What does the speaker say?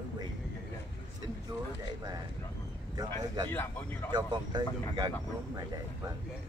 Quỳ xin Chúa để mà cho tới gần, cho con tới gần Chúa mà để mà.